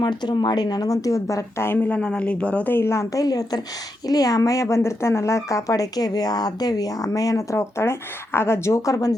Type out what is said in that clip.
ಮಾಡ್ತಿರೋ ಮಾಡಿ, ನನಗಂತೂ ಇವತ್ತು ಬರೋಕ್ಕೆ ಟೈಮ್ ಇಲ್ಲ, ನಾನು ಅಲ್ಲಿಗೆ ಬರೋದೇ ಇಲ್ಲ ಅಂತ ಇಲ್ಲಿ ಹೇಳ್ತಾರೆ. ಇಲ್ಲಿ ಅಮ್ಮಯ್ಯ ಬಂದಿರ್ತಾನಲ್ಲ ಕಾಪಾಡೋಕ್ಕೆ, ಅದೇ ಅಮ್ಮಯ್ಯನ ಹತ್ರ ಹೋಗ್ತಾಳೆ. ಆಗ ಜೋಕರ್ ಬಂದು.